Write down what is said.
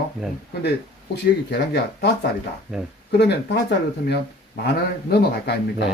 네. 근데 혹시 여기 계량기가 5자리다. 네. 그러면 5자리 같으면 10,000원을 넘어갈 거 아닙니까? 네.